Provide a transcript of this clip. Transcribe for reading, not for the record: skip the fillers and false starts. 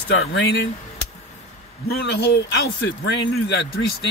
Start raining, ruin the whole outfit, brand new. You got three.